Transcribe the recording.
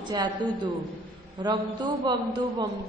જાતું હતું. રમતું બમતું બમતું.